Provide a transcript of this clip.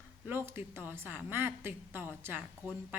โรคติดต่อสามารถติดต่อจากคนไป